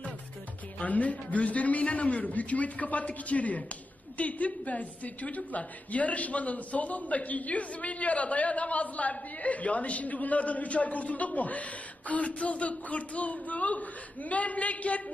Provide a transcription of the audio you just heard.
Anne, gözlerime inanamıyorum. Hükümeti kapattık içeriye. Dedim ben size çocuklar, yarışmanın sonundaki 100 milyara dayanamazlar diye. Yani şimdi bunlardan 3 ay kurtulduk mu? Kurtulduk kurtulduk. Memleket.